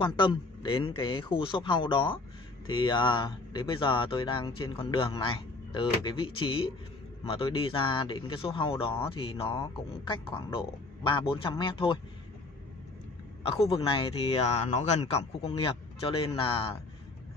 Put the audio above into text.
Quan tâm đến cái khu shop house đó. Thì đến bây giờ tôi đang trên con đường này, từ cái vị trí mà tôi đi ra đến cái shop house đó thì nó cũng cách khoảng độ 300-400 mét thôi. Ở khu vực này thì nó gần cổng khu công nghiệp, cho nên là